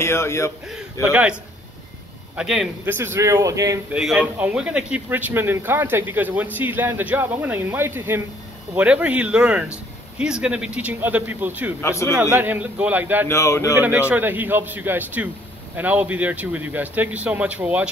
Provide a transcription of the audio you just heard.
Yep. But guys, again, this is real again. There you go. And we're going to keep Richmond in contact because once he lands the job, I'm going to invite him. Whatever he learns, he's going to be teaching other people too. Because we're going to let him go like that. No, we're going to make sure that he helps you guys too. And I will be there too with you guys. Thank you so much for watching.